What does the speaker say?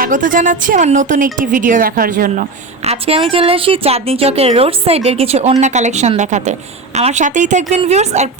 স্বাগত জানাচ্ছি আমার নতুন একটি ভিডিও দেখার জন্য। আজকে আমি চলে আসি চাঁদনি চকের রোড সাইডের কিছু ওড়না কালেকশন দেখাতে। আমার সাথেই থাকবেন ভিউয়ার্স, আর।